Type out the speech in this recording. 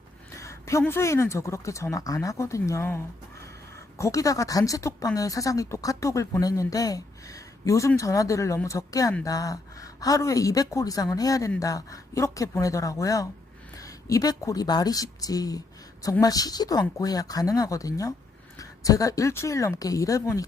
평소에는 저 그렇게 전화 안 하거든요. 거기다가 단체 톡방에 사장이 또 카톡을 보냈는데 요즘 전화들을 너무 적게 한다. 하루에 200콜 이상은 해야 된다. 이렇게 보내더라고요. 200콜이 말이 쉽지 정말 쉬지도 않고 해야 가능하거든요. 제가 일주일 넘게 일해보니까.